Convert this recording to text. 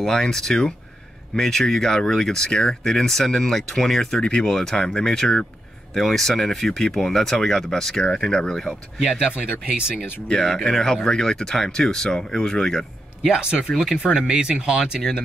Lines too made sure you got a really good scare. They didn't send in like 20 or 30 people at a time. They made sure they only sent in a few people, and that's how we got the best scare. I think that really helped. Yeah, definitely. Their pacing is really good. And it helped regulate the time too, so it was really good. Yeah, so if you're looking for an amazing haunt and you're in the